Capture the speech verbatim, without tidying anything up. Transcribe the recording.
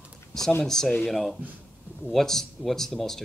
Someone say, you know, what's, what's the most